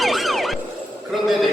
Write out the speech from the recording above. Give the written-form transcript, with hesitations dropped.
그런데.